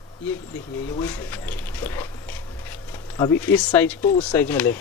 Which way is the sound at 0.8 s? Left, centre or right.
Centre.